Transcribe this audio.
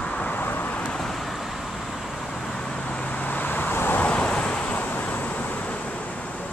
(no speech)